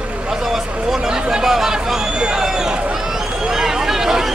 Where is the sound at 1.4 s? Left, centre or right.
Centre.